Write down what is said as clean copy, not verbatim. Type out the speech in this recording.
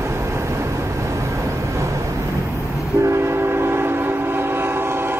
(no speech)